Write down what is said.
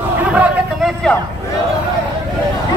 Hidup rakyat Indonesia.